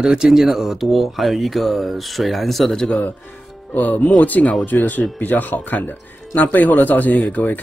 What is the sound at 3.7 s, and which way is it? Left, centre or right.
A man's voice, left.